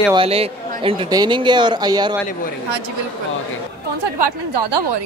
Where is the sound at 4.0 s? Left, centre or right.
Right.